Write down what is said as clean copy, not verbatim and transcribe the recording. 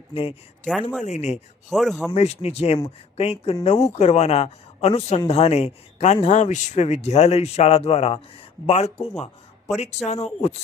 ને ધ્યાનમાં લઈને હર હંમેશની જેમ કંઈક નવું કરવાના અનુસંધાને કાન્હા વિશ્વવિદ્યાલય શાળા દ્વારા બાળકોમાં પરીક્ષાનો ઉત્સાહ.